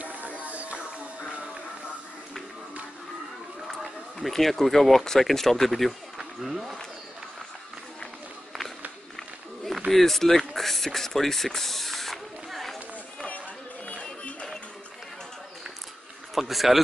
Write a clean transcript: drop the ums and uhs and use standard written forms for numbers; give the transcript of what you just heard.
Making a quicker walk so I can stop the video. It's like 6:46. Fuck, the sky looks